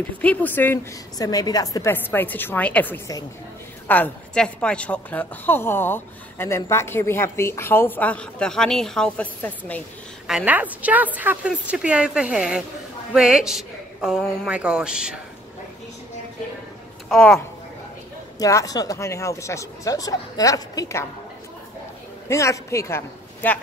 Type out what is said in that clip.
Of people soon, so maybe that's the best way to try everything. Oh, Death by Chocolate. Ha ha. And then back here we have the halva, the honey halva sesame. And that just happens to be over here, which, oh my gosh. Oh, no, that's not the honey halva sesame. That's pecan. I think that's pecan. Yeah.